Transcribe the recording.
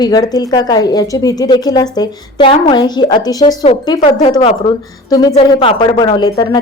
बिघडतील का काय याची भीती देखील असते. त्यामुळे ही अतिशय सोपी पद्धत वापरून तुम्ही जर हे पापड बनवले तर.